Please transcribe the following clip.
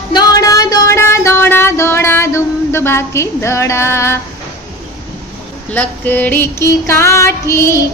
दौड़ा दौड़ा दौड़ा दौड़ा दुम दबा के दौड़ा। लकड़ी की काठी।